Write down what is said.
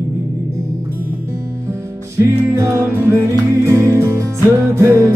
Și am venit să te